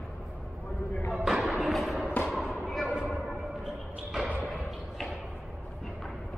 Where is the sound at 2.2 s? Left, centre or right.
Centre.